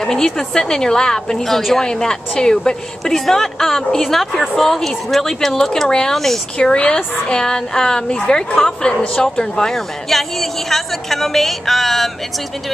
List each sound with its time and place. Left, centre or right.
0.0 s a woman's voice: centre
6.7 s a woman's voice: centre